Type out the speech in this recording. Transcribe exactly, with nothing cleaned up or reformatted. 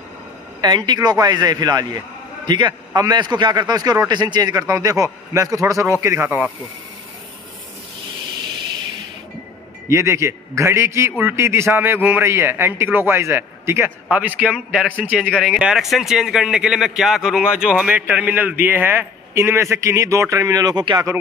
Anti clockwise है फिलहाल ये, ठीक है। अब मैं इसको क्या करता हूँ, इसको रोटेशन चेंज करता हूँ। देखो मैं इसको थोड़ा सा रोक के दिखाता हूँ आपको। ये देखिए घड़ी की उल्टी दिशा में घूम रही है, एंटी क्लॉकवाइज है, ठीक है। अब इसकी हम डायरेक्शन चेंज करेंगे। डायरेक्शन चेंज करने के लिए मैं क्या करूंगा, जो हमें टर्मिनल दिए हैं इनमें से किन्हीं दो टर्मिनलों को क्या करूंगा।